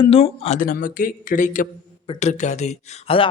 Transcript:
இருந்தும் அது நமக்கு கிடைக்க பெற்றிருக்காது. அது.